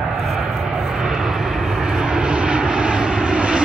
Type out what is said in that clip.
(no speech)